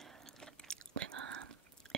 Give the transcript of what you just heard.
내가.